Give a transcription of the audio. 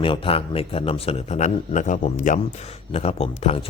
แนวทางในการนำเสนอเท่านั้นนะครับผมย้ำนะครับผมทางช่อง